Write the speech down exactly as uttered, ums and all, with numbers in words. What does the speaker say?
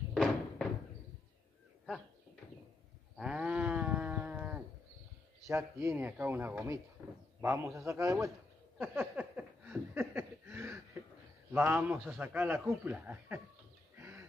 Ah, ya tiene acá una gomita. Vamos a sacar de vuelta. Vamos a sacar la cúpula.